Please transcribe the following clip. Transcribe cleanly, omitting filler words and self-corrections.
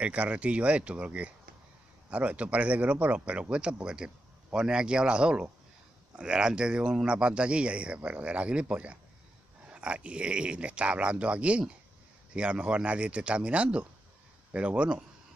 El carretillo a esto, porque, claro, esto parece que no, pero cuesta, porque te pones aquí a hablar solo, delante de una pantallilla, y dices, pero de la gilipollas. Ah, y le está hablando a quién, si a lo mejor nadie te está mirando. Pero bueno.